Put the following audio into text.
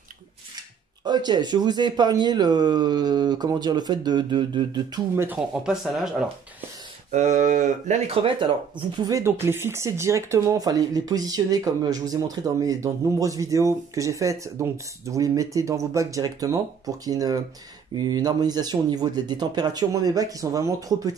Ok, je vous ai épargné le, comment dire, le fait de tout mettre en passe à linge. Alors, là, les crevettes, alors vous pouvez donc les fixer directement, enfin les positionner comme je vous ai montré dans de nombreuses vidéos que j'ai faites. Donc vous les mettez dans vos bacs directement pour qu'il y ait une harmonisation au niveau des températures. Moi, mes bacs, ils sont vraiment trop petits.